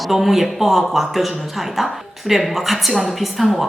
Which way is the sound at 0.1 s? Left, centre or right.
Centre.